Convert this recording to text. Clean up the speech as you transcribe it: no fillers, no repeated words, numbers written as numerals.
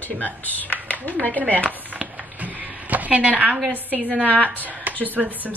Too much. Ooh, making a mess. And then I'm gonna season that just with some